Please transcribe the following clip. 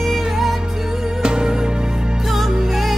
To come.